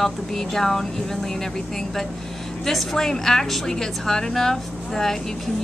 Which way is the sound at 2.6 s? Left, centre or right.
Centre.